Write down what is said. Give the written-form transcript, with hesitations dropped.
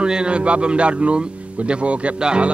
Nene e baabam ndaardunoomi, ko defoowo keɓɗa, alaa.